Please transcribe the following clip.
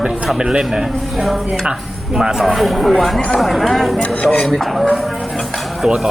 ทำเป็นเล่นนะ อ่ะ มาต่อ หัวเนี่ยอร่อยมาก ตัวต่อ